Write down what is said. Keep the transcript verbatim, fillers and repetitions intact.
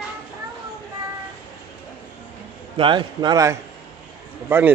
来，拿来，我帮你。